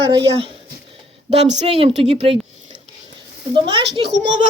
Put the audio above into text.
Зараз я дам свиням, тоді прийду. В домашніх умовах.